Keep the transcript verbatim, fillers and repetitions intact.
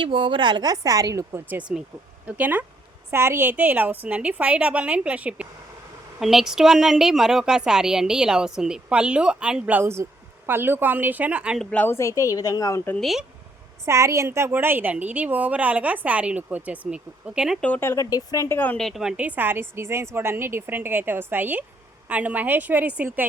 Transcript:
ఓవరాల్గా శారీ లుక్ వచ్చేసి మీకు, ఓకేనా? శారీ అయితే ఇలా వస్తుందండి. Five double nine plus shipping. Next one అండి, మరొక శారీ అండి. ఇలా వస్తుంది. పళ్ళు అండ్ బ్లౌజు, పళ్ళు combination and blouse అయితే ఈ విధంగా ఉంటుంది. శారీ అంతా కూడా ఇదండి. ఇది ఓవరాల్గా శారీ లుక్ వచ్చేసి మీకు, ఓకేనా? టోటల్గా డిఫరెంట్గా ఉండేటువంటి శారీస్, డిజైన్స్ కూడా అన్ని డిఫరెంట్గా అయితే వస్తాయి. And Maheshwari silk.